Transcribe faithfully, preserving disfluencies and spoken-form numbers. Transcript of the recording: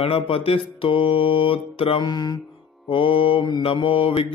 गणपतिस्तोत्रम्। ॐ नमो।